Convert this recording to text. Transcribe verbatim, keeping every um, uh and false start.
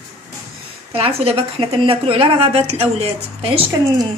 كنعرفوا دابا حنا كناكلوا على رغبات الأولاد، مابقيناش كن.